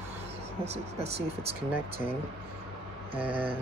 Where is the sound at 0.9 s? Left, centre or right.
Right.